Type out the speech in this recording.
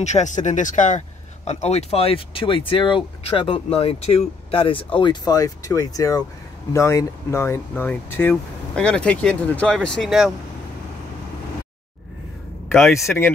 Interested in this car on 085 280 9992. That is 085 280 9992. I'm going to take you into the driver's seat now. Guys, sitting in